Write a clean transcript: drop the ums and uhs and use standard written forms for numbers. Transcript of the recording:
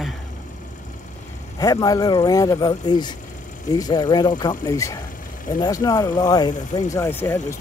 I had my little rant about these rental companies, and that's not a lie. The things I said was